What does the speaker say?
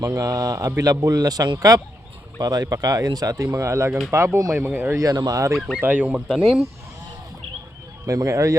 Mga available na sangkap para ipakain sa ating mga alagang pabo. May mga area na maaari po tayong magtanim. May mga area.